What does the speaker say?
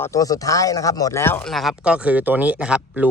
ตัวสุดท้ายนะครับหมดแล้วนะครับก็คือตัวนี้นะครับ